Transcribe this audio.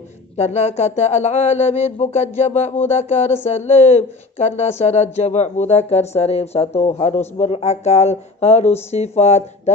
Karena kata al-alamin bukan jamak mudzakkar salim. Karena syarat jamak mudzakkar salim satu, harus berakal, harus sifat.